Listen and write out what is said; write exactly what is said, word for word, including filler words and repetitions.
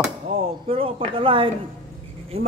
Oh, pero pag-align.